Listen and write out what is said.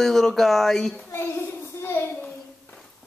Little guy.